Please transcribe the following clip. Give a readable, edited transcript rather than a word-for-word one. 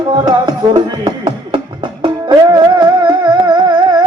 મારા સુરવીર એ.